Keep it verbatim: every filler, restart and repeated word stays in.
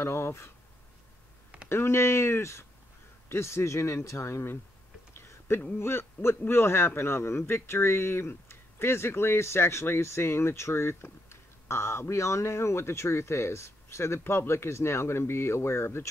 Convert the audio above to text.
Off. Who knows? Decision and timing. But what will happen of him? Victory, physically, sexually, seeing the truth. Uh, we all know what the truth is. So the public is now gonna be aware of the truth.